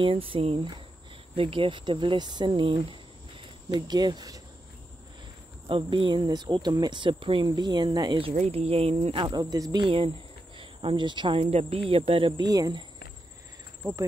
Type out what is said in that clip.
Seen, the gift of listening, the gift of being this ultimate supreme being that is radiating out of this being. I'm just trying to be a better being. Open.